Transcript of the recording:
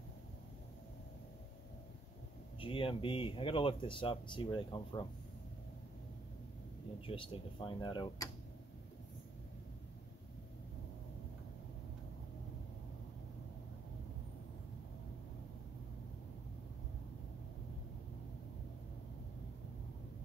GMB. I gotta look this up and see where they come from. Be interesting to find that out.